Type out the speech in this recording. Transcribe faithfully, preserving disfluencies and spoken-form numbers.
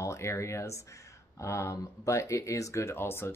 Areas. Um, but it is good also.